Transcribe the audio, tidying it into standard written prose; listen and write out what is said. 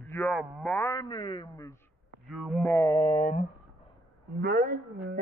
Yeah, my name is your mom. No.